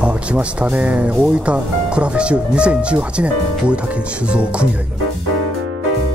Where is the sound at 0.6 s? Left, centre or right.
Centre.